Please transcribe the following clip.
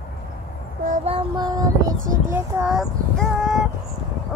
Babam bana bisiklet attı.